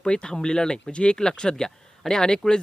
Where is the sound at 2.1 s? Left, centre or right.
Centre.